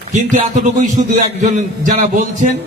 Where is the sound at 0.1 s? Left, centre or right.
Right.